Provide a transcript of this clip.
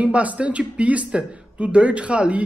Tem bastante pista do Dirt Rally.